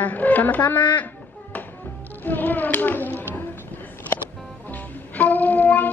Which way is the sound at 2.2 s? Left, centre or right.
Left.